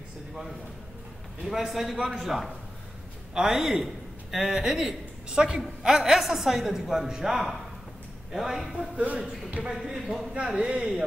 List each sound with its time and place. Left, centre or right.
1.4 s a woman's voice: centre
8.9 s speech: right
9.8 s a woman's voice: centre